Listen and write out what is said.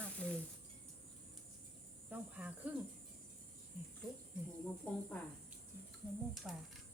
ากเลย ต้องผ่าครึ่ง นี่ตุ๊ก โอ้มะม่วงป่า มะม่วงป่า